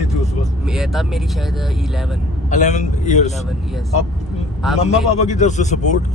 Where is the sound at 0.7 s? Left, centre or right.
Centre.